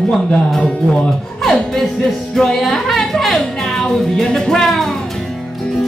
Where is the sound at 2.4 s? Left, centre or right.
Centre.